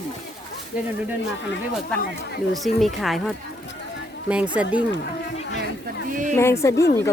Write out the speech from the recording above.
เดี๋ยวหนูเดินมาค่ะหนูไปเบิกตังค์ก่อน ดูซิมีขายฮอด แมงสะดิ้ง แมงสะดิ้ง แมงสะดิ้งก็